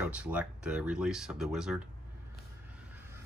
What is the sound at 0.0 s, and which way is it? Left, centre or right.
Speech, centre.